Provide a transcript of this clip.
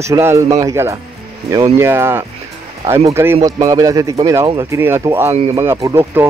Nasyonal, mga higala. Yun niya ay mo kalimot, mga binatitik paminaw, nga kini atuang mga produkto.